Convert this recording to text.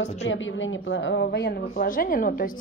При объявлении военного положения, ну, то есть.